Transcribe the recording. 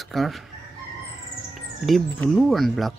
Car, deep blue and black.